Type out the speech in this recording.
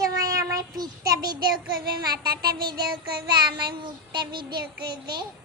আমার পিঠটা ভিডিও করবে, মাথাটা ভিডিও করবে, আমার মুখটা ভিডিও করবে।